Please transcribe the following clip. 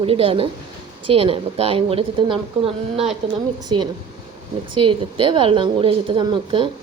കൂടി ഇടുകയാണ് ചെയ്യണത്. അപ്പോൾ കായം കൂടി ഇട്ടിട്ട് നമുക്ക് നന്നായിട്ടൊന്ന് മിക്സ് ചെയ്യണം. മിക്സ് ചെയ്തിട്ട് വെള്ളം കൂടി ഒഴിച്ചിട്ട് നമുക്ക്.